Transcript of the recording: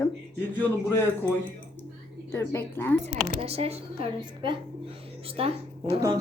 Videonu buraya koy. Dur bekle. Arkadaşlar, gördüğünüz gibi. İşte. Oradan.